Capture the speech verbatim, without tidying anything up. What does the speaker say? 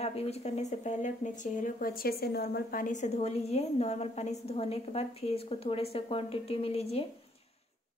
आप यूज करने से पहले अपने चेहरे को अच्छे से नॉर्मल पानी से धो लीजिए। नॉर्मल पानी से धोने के बाद फिर इसको थोड़े से क्वांटिटी में लीजिए।